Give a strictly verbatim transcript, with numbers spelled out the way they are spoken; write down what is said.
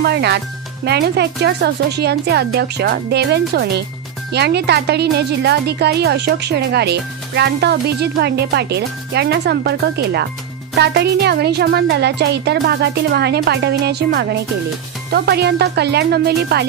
Ambernath manufacturers असोसिएशनचे अध्यक्ष देवेन सोनी यांनी तातडीने जिल्हाधिकारी अशोक शिणगारे, प्रांत अभिजित भांडे पाटील यांना संपर्क केला. तातडीने अग्निशमन दलाच्या इतर भागातील वाहने पाठविण्याची मागणी केली. तोपर्यंत कल्याण डोंबिवली पालिका.